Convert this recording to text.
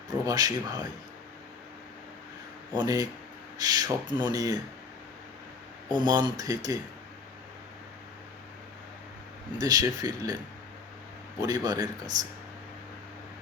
প্রবাসী ভাই অনেক স্বপ্ন নিয়ে ওমান থেকে দেশে ফিরলেন পরিবারের কাছে।